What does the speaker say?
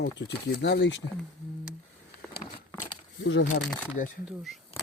Тут тільки одна лишня. Дуже гарно сидять. Дуже.